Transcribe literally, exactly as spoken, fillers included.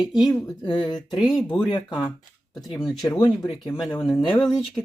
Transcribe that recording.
І е, три буряка. Потрібно червоні буряки. У мене вони невеличкі.